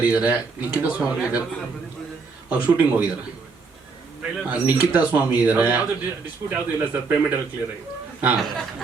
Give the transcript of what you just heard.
ಇದ್ದಾರೆ, ನಿಖಿತಾ ಸ್ವಾಮಿ ಇದ್ದಾರೆ. ಅವ್ರು ಶೂಟಿಂಗ್ ಹೋಗಿದ್ದಾರೆ. ನಿಖಿತಾ ಸ್ವಾಮಿ ಇದ್ದಾರೆ. ಯಾವುದು ಡಿಸ್ಪ್ಯೂಟ್ ಯಾವುದು ಇಲ್ಲ ಸರ್, ಪೇಮೆಂಟ್ ಎಲ್ಲ ಕ್ಲಿಯರ್ ಆಗಿದೆ. ಹಾಂ.